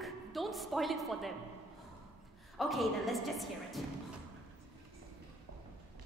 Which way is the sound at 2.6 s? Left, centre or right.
Centre.